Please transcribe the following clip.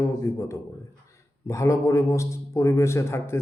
বিপদে পড়ে। ভালো পরিবেশে থাকতে।